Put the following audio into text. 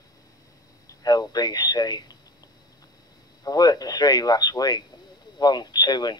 LBC. I worked the three last week, 1, 2 and